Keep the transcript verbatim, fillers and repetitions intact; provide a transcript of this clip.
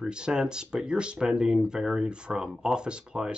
cents, but your spending varied from office supplies.